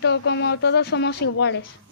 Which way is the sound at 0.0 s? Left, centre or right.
Left.